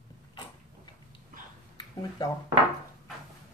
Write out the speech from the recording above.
맛있다.